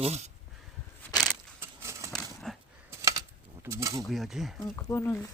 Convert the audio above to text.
이것도 묶어봐야지. 응, 그거는.